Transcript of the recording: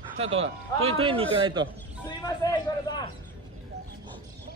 ちゃんとほら、取りに行かないと。すいません、これさん。